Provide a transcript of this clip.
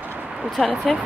Alternative.